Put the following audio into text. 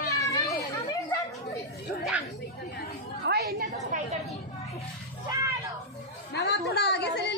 Ma'am आप थोड़ा आगे से ले।